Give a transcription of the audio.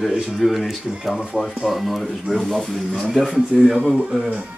It's a really nice kind of camouflage pattern on it as well. Lovely, man. It's different to any other.